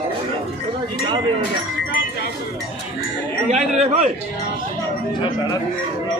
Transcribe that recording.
इधर देखो।